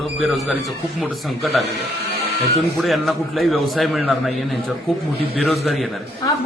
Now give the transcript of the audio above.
बेरोजगारीचं खूप मोठं संकट आलेलं आहे. यातून पुढे यांना कुठलाही व्यवसाय मिळणार नाही आणि यांच्यावर खूप मोठी बेरोजगारी येणार आहे.